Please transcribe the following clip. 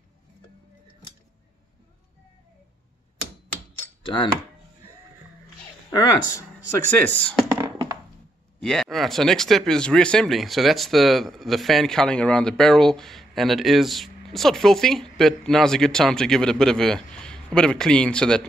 Done. All right, success. Yeah. All right, so next step is reassembly. So that's the fan cowling around the barrel, and it's not filthy, but now's a good time to give it a bit of a clean so that